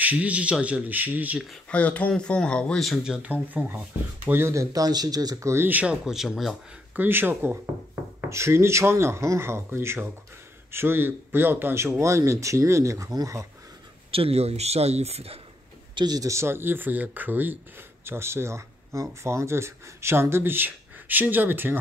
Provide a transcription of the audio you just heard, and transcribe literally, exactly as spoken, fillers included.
洗衣机在这里，洗衣机还有通风好，卫生间通风好。我有点担心这是隔音效果怎么样？隔音效果，水泥窗也很好，隔音效果，所以不要担心，外面庭院也很好。这里有晒衣服的，自己的晒衣服也可以。就是啊，嗯，房子相对比性价比挺好。